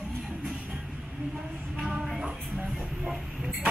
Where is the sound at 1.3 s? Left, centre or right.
Centre.